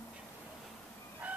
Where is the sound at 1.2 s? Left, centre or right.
Centre.